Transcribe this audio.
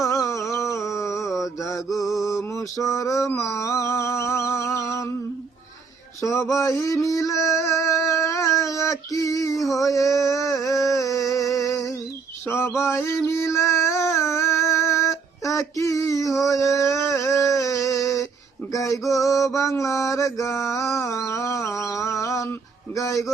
জাগো মুসলমান। সবাই মিলে একই হয়ে, সবাই মিলে একই হয়ে গাই গো বাংলার গান, গাই গো।